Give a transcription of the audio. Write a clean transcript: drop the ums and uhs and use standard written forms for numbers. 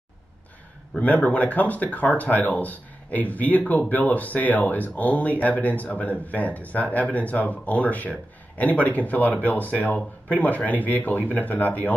Remember, when it comes to car titles, a vehicle bill of sale is only evidence of an event. It's not evidence of ownership. Anybody can fill out a bill of sale pretty much for any vehicle, even if they're not the owner.